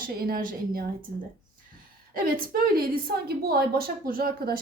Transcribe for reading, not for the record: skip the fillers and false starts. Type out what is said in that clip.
Şey enerji en nihayetinde. Evet, böyleydi. Sanki bu ay Başak Burcu arkadaşlar.